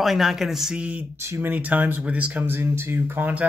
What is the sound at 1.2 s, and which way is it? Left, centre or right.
Speech, right.